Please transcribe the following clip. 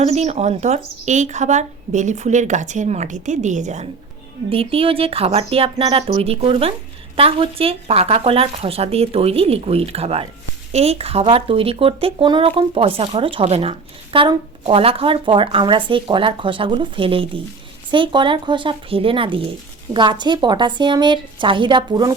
15 দিন অন্তর এই খাবার বেলি ফুলের গাছের মাটিতে দিয়ে যান। দ্বিতীয় যে খাবারটি আপনারা তৈরি করবেন তা হচ্ছে পাকা কলার খোসা দিয়ে তৈরি লিকুইড খাবার। এই খাবার তৈরি করতে কোনো রকম পয়সা খরচ হবে না, কারণ কলা খাওয়ার পর আমরা সেই কলার খোসাগুলো ফেলেই দিই। সেই কলার খোসা ফেলে না দিয়ে গাছে পটাশিয়ামের চাহিদা পূরণ।